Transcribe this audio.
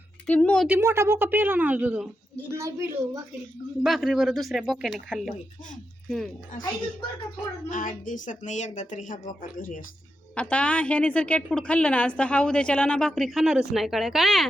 ती मोठा बोका पेला ना आज दूध. दूध नाही पिलो, भाकरी. भाकरीवर दुसऱ्या बोक्याने खाल्लं. 8 दिवसात नाही एकदा तरी ह्या बोका घरी असतो. आता ह्याने जर कॅट फूड खाल्लं ना आज, तर हा उद्याच्याला ना भाकरी खाणारच नाही. काळ्या काळ्या.